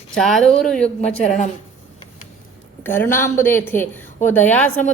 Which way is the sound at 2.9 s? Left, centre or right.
Centre.